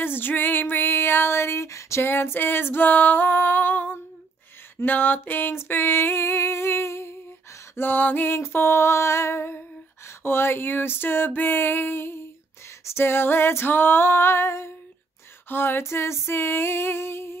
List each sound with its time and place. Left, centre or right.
0.0 s female singing: left
7.7 s female singing: left